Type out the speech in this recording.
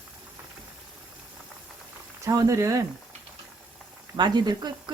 자, 오늘은 많이들